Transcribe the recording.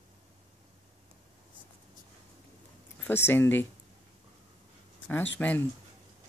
איפה סינדי? אה, שמן.